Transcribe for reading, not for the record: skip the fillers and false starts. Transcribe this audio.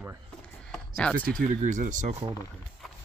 It's 52 degrees. It is so cold up here.